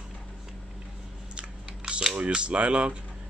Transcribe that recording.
So use Lilac.